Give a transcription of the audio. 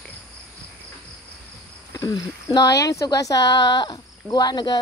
No, yang suga sa guwa naga.